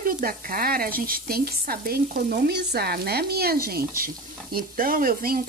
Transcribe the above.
Da cara, a gente tem que saber economizar, né, minha gente? Então, eu venho